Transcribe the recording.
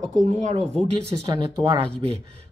အကုန်လုံးကတော့ voting system နဲ့သွားတာကြီးပဲ။